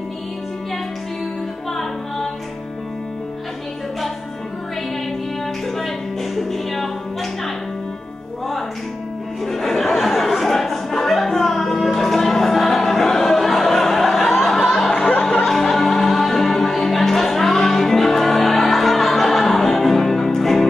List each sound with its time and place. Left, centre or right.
1.7 s music: centre
6.3 s music: centre
9.5 s a sound: centre
9.9 s music: centre